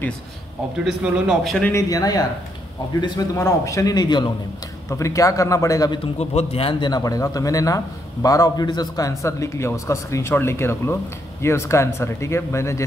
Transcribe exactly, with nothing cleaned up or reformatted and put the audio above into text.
Objectives में उन्होंने option ही नहीं दिया ना यार, ऑब्जेक्टिव्स में तुम्हारा ऑप्शन ही नहीं दिया उन्होंने, तो फिर क्या करना पड़ेगा, अभी तुमको बहुत ध्यान देना पड़ेगा। तो मैंने ना बारह ऑब्जेक्टिव्स उसका आंसर लिख लिया, उसका स्क्रीनशॉट लेके रख लो, ये उसका आंसर है, ठीक है। मैंने।